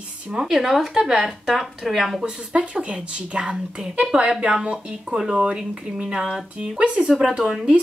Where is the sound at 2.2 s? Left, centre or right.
Right; by 7.7 s centre.